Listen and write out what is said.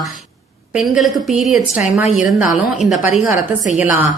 பெண்களுக்கு பீரியட்ஸ் டைமா இருந்தாலும் இந்த பரிகாரத்தை செய்யலாம்.